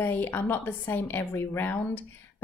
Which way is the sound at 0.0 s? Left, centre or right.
Left.